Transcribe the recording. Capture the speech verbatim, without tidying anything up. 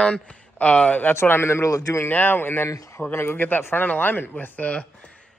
Uh, that's what I'm in the middle of doing now, and then we're gonna go get that front end alignment with uh,